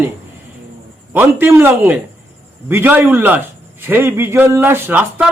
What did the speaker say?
অন্তিম লগ্নে বিজয় উল্লাস, সেই বিজয় উল্লাস রাস্তার।